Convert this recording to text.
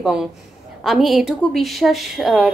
এবং আমি এটুকু বিশ্বাস।